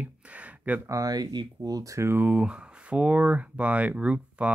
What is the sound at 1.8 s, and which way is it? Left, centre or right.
Speech, right.